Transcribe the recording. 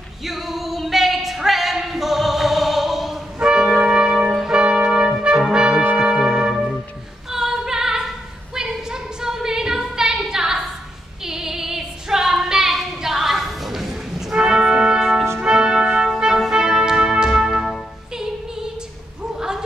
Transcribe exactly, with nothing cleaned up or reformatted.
You may tremble. You cannot waste the form of a meeting. Our wrath, when gentlemen offend us, is tremendous. They meet who